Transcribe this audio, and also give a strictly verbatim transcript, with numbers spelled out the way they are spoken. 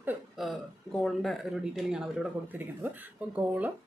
ഗോളിന്റെ ഒരു ഡീറ്റെയിലിംഗ് ആണ് അവരിവിടെ കൊടുത്തിരിക്കുന്നത്. അപ്പോൾ ഗോള്.